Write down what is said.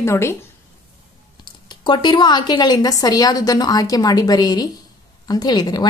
ನೋಡಿ, ಕೊಟ್ಟಿರುವ ಆಯ್ಕೆಗಳಿಂದ ಸರಿಯಾದುದನ್ನು ಆಯ್ಕೆ ಮಾಡಿ ಬರೆಯಿರಿ ಅಂತ ಹೇಳಿದ್ದಾರೆ.